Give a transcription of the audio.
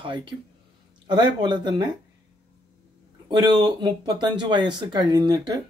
സഹായിക്കും. അതേപോലെ തന്നെ ഒരു 35 വയസ്സ് കഴിഞ്ഞിട്ട്